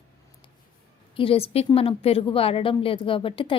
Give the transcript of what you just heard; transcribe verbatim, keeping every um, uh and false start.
ఈ రెసిపీకి మనం పెరుగు వాడడం లేదు కాబట్టి.